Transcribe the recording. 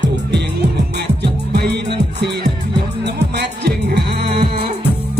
នាង1ម៉ែត្រ73និងស៊ីនឹងខ្ញុំនឹង1ម៉ែត្រជាង50។